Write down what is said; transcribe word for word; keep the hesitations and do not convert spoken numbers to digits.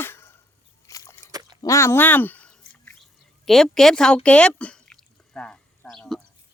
งามงาม เก็บเก็บเท่าเก็บ ตาตาเรา